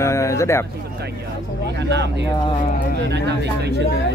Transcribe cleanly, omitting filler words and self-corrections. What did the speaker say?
Rất đẹp.